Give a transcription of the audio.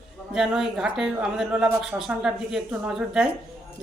যেন এই ঘাটে আমাদের লোলাবাগ শ্মশানটার দিকে একটু নজর দেয়।